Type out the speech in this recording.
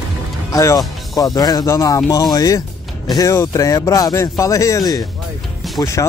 Aí, ó, Codorna dando uma mão aí. O trem é brabo, hein? Fala aí, ele. Puxando.